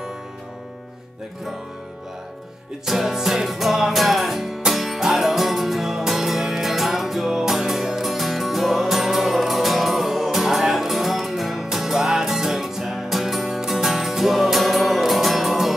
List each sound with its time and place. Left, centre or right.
2.8 s music: centre